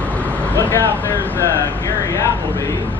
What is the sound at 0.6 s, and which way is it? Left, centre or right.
Speech, left.